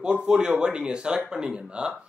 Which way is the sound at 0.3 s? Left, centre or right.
Centre.